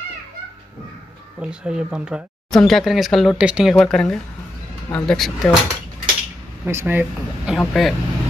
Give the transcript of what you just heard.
Pulse है, ये बन रहा है। तो हम क्या करेंगे, इसका लोड टेस्टिंग एक बार करेंगे। आप देख सकते हो इसमें एक यहाँ पे।